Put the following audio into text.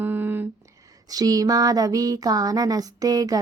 శ్రీమాధవీ కాననస్తే.